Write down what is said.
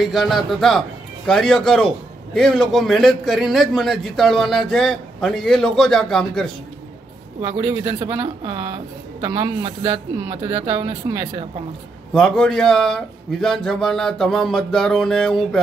પાલિકાના તથા કાર્યકરો એ લોકો મહેનત કરીને જ મને જીતાડવાના છે અને એ લોકો જ આ કામ કરશે. વાઘોડિયા વિધાનસભાના તમામ મતદાતાઓને શું મેસેજ આપવા માંગશો? વાઘોડિયા વિધાનસભાના તમામ મતદારોને હું